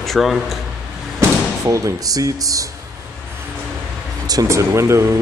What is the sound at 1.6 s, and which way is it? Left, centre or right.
Speech, right.